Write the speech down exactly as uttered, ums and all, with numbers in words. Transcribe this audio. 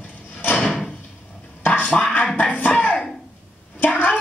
Das war ein Befehl! Der